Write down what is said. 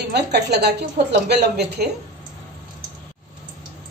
मैं कट लगा के बहुत लंबे लंबे थे।